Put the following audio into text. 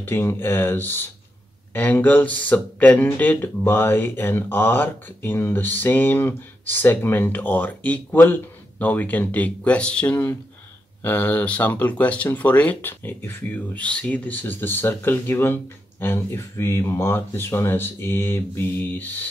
As angles subtended by an arc in the same segment or equal. Now we can take question, sample question for it. If you see, this is the circle given, and if we mark this one as A, B,